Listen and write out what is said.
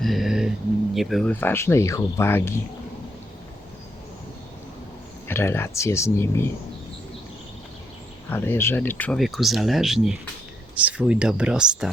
Nie były ważne ich uwagi, relacje z nimi. Ale jeżeli człowiek uzależni swój dobrostan